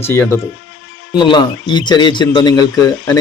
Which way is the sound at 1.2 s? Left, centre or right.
Centre.